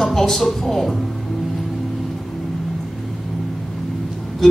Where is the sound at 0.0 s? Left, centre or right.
Centre.